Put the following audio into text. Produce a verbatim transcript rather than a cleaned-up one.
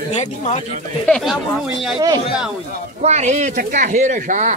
É demais aqui. Tá ruim aí, tá ruim. quarenta, carreira já.